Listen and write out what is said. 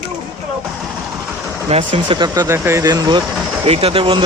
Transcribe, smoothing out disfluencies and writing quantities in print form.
Machine set আপটা দেখাই রেনবোর। এইটাতে বন্ধু।